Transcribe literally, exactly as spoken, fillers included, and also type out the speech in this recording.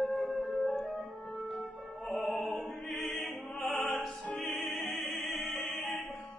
Going and see.